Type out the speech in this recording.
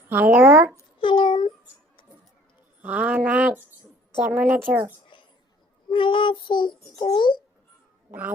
Hello. Hello. হ্যাঁ মা, কেমন আছো? ভালো আছি, তুই? ভালো।